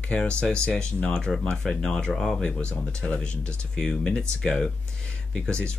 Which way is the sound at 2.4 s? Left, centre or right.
Left.